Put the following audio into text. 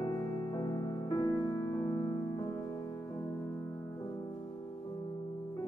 (no speech)